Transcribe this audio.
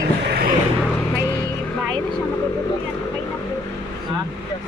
May bahay na siya matutuluyan. Okay na po. Ha?